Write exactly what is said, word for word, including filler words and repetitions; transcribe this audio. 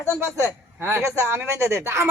পাচ্ছে। হ্যাঁ। ঠিক আছে, আমি বাইন্দা দেন। তা।